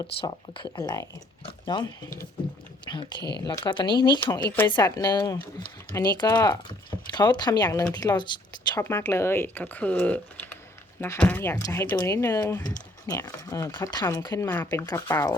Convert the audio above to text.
ดสอบว่าคืออะไร เนาะ โอเค แล้วก็ตอนนี้นี่ของอีกบริษัทหนึ่ง อันนี้ก็เขาทำอย่างหนึ่งที่เราชอบมากเลยก็คือ นะคะ อยากจะให้ดูนิดนึง เนี่ยเขาทำขึ้นมาเป็นกระเป๋า